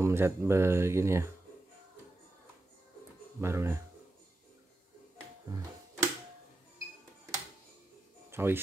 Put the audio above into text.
Set begini ya barunya. Choice.